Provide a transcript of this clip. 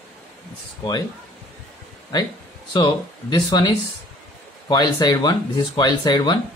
This is coil, right? So this one is coil side 1, this is coil side 1.